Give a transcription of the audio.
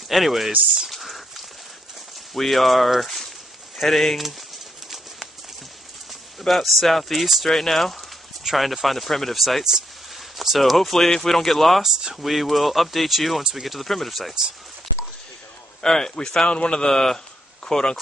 Anyways, we are heading about southeast right now, trying to find the primitive sites. So hopefully, if we don't get lost, we will update you once we get to the primitive sites. Alright, we found one of the quote-unquote